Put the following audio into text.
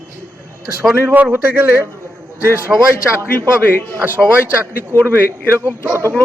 তো স্বনির্ভর হতে গেলে যে সবাই চাকরি পাবে আর সবাই চাকরি করবে এরকম অতগুলো।